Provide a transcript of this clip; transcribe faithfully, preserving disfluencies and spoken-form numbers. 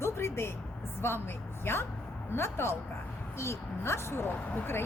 Добрий день! З вами я, Наталка, і наш урок.